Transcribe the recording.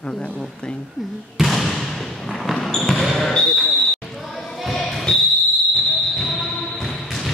Oh, that little thing. Mm-hmm.